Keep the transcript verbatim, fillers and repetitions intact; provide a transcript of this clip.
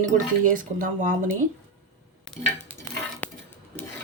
కూడా తీసేసుకుందాం వాముని.